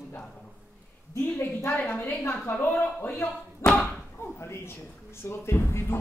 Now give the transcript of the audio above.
Dille di dare la merenda anche a loro o io no! Alice, sono tempi duri.